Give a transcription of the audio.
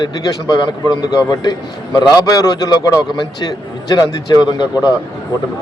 Education పై వెనకబడి ఉంది కాబట్టి మరి రాబోయే రోజుల్లో కూడా ఒక మంచి విద్యను అందించే విధంగా కూడా ఈ కూటమి.